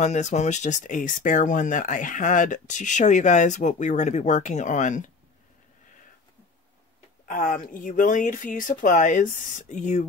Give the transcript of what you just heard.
This one was just a spare one that I had to show you guys what we were going to be working on. You will need a few supplies. You